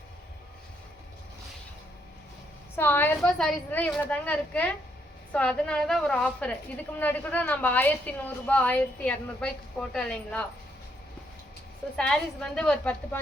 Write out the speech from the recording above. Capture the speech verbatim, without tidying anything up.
So ஆயிரம் ரூபாய் சாரீஸ்லாம் இவ்வளோ தாங்க இருக்குது. ஸோ அதனால தான் ஒரு ஆஃபர். இதுக்கு முன்னாடி கூட நம்ம ஆயிரத்தி நூறுரூபா, ஆயிரத்தி இரநூறுபாய்க்கு போட்டோம் இல்லைங்களா? ஸோ சாரீஸ் வந்து ஒரு பத்து.